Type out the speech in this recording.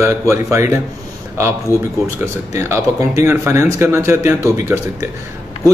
Qualified हैं, आप वो भी कोर्स कर सकते हैं। आप accounting and finance करना चाहते हैं तो भी कर सकते हैं।